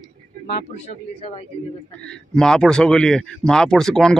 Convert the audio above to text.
महापुरुषों के लिए सब की व्यवस्था। महापुरुषों के लिए, महापुरुष कौन?